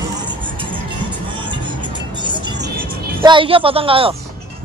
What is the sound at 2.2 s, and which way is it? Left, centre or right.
Music, centre.